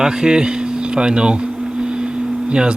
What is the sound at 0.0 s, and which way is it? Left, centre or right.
Speech, right.